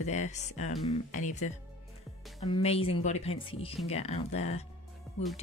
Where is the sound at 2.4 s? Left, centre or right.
Centre.